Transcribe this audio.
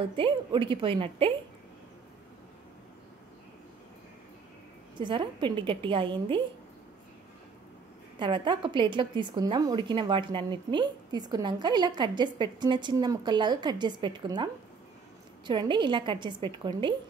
అయితే ఉడికిపోయినట్టే. చూసారా, పిండి గట్టిగా అయ్యింది. తర్వాత ఒక ప్లేట్లోకి తీసుకుందాం. ఉడికిన వాటిని అన్నిటినీ తీసుకున్నాక ఇలా కట్ చేసి చిన్న చిన్న ముక్కల్లాగా కట్ చేసి పెట్టుకుందాం. చూడండి, ఇలా కట్ చేసి పెట్టుకోండి.